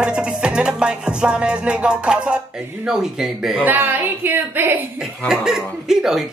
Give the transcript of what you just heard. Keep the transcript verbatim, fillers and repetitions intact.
To be sitting in the bank, slime ass nigga gon' cause her. And you know he can't dance. Nah, he killed that. Hold on. He know he